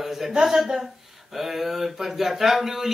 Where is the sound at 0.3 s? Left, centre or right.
Centre.